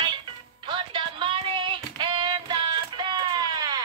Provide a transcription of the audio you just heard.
Put the money in the bag.